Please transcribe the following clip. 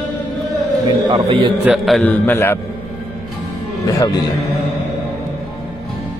من أرضية الملعب بحول الله.